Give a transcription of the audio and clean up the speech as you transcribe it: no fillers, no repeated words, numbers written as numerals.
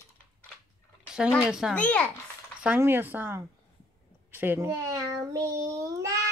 Sing me a song. This. Sing me a song, Sydney. Now me.